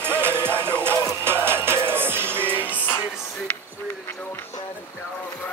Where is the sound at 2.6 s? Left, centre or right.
Left.